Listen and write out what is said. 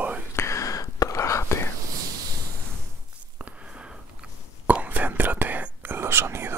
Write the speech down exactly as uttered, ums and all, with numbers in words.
Relájate. Concéntrate en los sonidos.